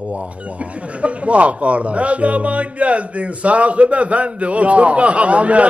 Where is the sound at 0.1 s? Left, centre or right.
Right.